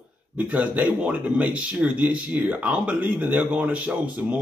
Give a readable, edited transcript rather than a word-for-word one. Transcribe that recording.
Because they wanted to make sure this year, I'm believing they're going to show some more.